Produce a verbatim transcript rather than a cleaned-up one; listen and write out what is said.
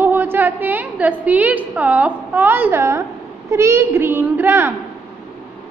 हो जाते हैं the seeds of all the three green gram.